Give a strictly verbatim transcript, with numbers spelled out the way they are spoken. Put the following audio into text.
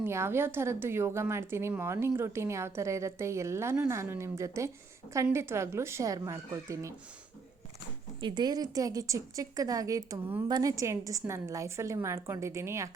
ಯಾವ್ಯಾವ ಥರದ್ದು ಯೋಗ ಮಾಡ್ತೀನಿ, ಮಾರ್ನಿಂಗ್ ರುಟೀನ್ ಯಾವ ಥರ ಇರುತ್ತೆ ಎಲ್ಲನೂ ನಾನು ನಿಮ್ಮ ಜೊತೆ ಖಂಡಿತವಾಗ್ಲೂ ಶೇರ್ ಮಾಡ್ಕೊಳ್ತೀನಿ. ಇದೇ ರೀತಿಯಾಗಿ ಚಿಕ್ಕ ಚಿಕ್ಕದಾಗಿ ತುಂಬಾ ಚೇಂಜಸ್ ನನ್ನ ಲೈಫಲ್ಲಿ ಮಾಡ್ಕೊಂಡಿದ್ದೀನಿ.